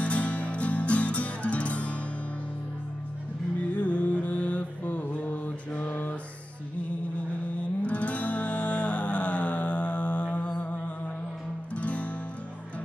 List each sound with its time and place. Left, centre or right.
0.0 s music: left
3.7 s mantra: left
7.8 s music: left